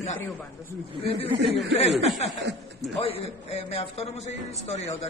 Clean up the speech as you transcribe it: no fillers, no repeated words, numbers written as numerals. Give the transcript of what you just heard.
Δημητρίου πάντως. Δημητρίου. Όχι, με αυτόν όμως έγινε ιστορία. Όταν